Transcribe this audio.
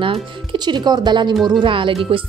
Che ci ricorda l'animo rurale di questa